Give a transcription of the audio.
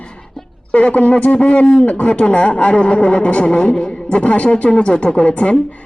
এরকম নজিরবিহীন ঘটনা আর অন্য কোনো দেশে নেই যে ভাষার জন্য যুদ্ধ করেছেন।